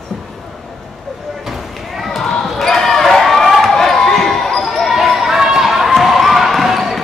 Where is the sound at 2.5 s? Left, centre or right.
Centre.